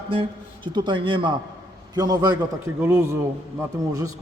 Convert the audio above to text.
Czy tutaj nie ma pionowego takiego luzu na tym łożysku.